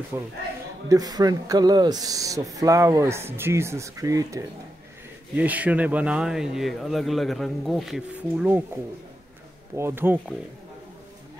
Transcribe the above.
Different colors of flowers Jesus created. यीशु ने बनाए ये अलग अलग रंगों के फूलों को, पौधों को।